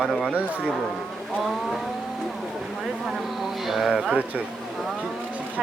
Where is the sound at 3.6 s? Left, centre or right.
Centre.